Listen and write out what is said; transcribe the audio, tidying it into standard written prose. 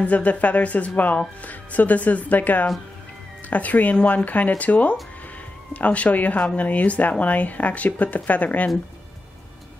Of the feathers as well. So this is like a 3-in-1 kind of tool. I'll show you how I'm going to use that when I actually put the feather in.